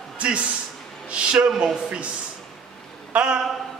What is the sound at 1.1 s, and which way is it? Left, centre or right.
Speech, right.